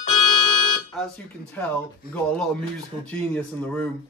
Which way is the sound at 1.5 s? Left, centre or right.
Centre.